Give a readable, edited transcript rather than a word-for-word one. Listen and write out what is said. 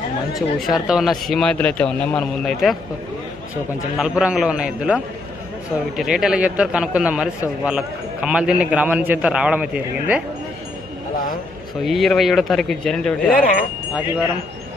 మంచి హుషారుతో ఉన్న సీమ ఎద్దులు అయితే ఉన్నాయి మన ముందైతే. సో కొంచెం నలుపు రంగులో ఉన్న ఎద్దులు. సో వీటి రేట్ ఎలా చెప్తారు కనుక్కుందాం మరి. సో వాళ్ళ కమ్మలదిన్నె గ్రామం నుంచి అయితే రావడం అయితే జరిగింది. సో ఈ 27వ తారీఖు జరిగినటువంటి ఆదివారం.